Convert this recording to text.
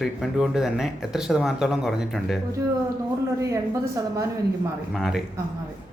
Treatment കൊണ്ട് തന്നെ എത്ര ശതമാനത്തോളം കുറഞ്ഞിട്ടുണ്ട്? ഒരു 100-ലൊരു 80% എനിക്ക് മാറി. മാറി. ആ, മാറി.